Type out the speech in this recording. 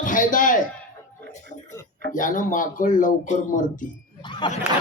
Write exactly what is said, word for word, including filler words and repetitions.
फायदा आहे, यानं माकड लवकर मरती.